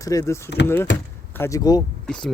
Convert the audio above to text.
Tread 수준을 가지고 있습니다.